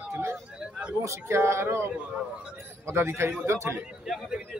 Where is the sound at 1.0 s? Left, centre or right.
Right.